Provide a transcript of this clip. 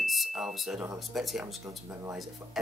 Obviously I don't have a spectator, I'm just going to memorize it for